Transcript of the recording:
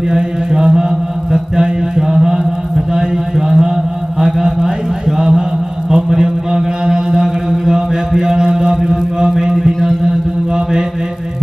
स्वाहा, सत्याय स्वाहा, कृताय स्वाहा, आकाशाय स्वाहा। ओम मरियम्मा गणानंदा गणगंगा मैं प्रियानंदा प्रियंगा मैं निधिनंदन तुंगा मैं।